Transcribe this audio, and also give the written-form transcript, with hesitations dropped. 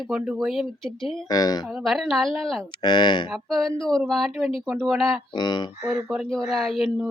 கொண்டு போய் விற்றுட்டு அது வர 4 நாள் ஆகும். அப்போ வந்து ஒரு மாட்டு வண்டி கொண்டு போனால் ஒரு குறைஞ்ச ஒரு 800.